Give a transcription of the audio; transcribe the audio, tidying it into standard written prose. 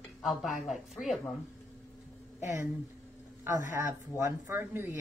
I'll buy like 3 of them, and I'll have one for New